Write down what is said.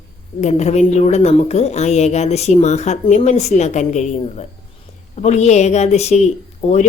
ഗന്ധർവനിലൂടെ നമുക്ക് ആ ഏകാദശി മാഹാത്മ്യം മനസ്സിലാക്കാൻ കഴിയുന്നത്. അപ്പോൾ ഈ ഏകാദശി ഓരോ